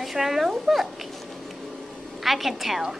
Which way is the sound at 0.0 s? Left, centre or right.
Centre.